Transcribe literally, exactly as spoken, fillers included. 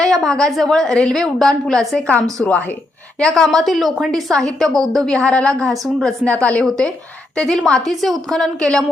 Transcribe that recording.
या भागाजवळ रेल्वे उड्डाणपुलाचे काम सुरू आहे. या कामातील लोखंडी साहित्य बौद्ध विहाराला घासून रचण्यात आले होते. तेथील मातीचे उत्खनन केल्यामुळे.